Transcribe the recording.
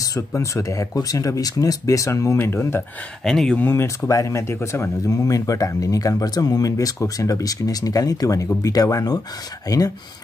पनि सोधे। Coefficient of skewness based on moment हो नि त, होइन? यो मुभमेन्ट्सको बारेमा दिएको छ भनेपछि मुभमेन्टबाट हामीले निकाल्नुपर्छ। Movement base coefficient of skewness निकाल्ने, त्यो भनेको बिटा वान हो, होइन?